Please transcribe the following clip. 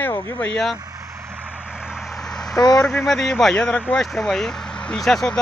होगी भैया। तो और भी मैं दी भाई रिक्वेस्ट है भाई, ईशा सौदा।